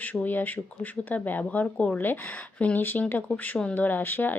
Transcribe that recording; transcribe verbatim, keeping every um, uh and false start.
সুই আর সূক্ষ্ম সুতা ব্যবহার করলে ফিনিশিংটা খুব সুন্দর আসে। আর।